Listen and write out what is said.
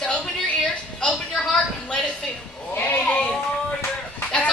To open your ears, open your heart, and let it fill. Amen. That's